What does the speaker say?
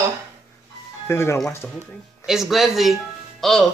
Think they're gonna watch the whole thing? It's glizzy. Oh.